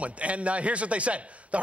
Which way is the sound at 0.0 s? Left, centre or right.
Right.